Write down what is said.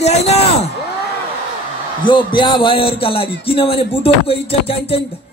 होइन? यो बिहा भएहरूका लागि, किनभने बुटोलको इज्जत जान्छ नि त।